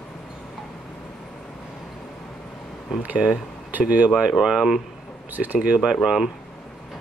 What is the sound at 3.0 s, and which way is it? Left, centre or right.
Speech, right.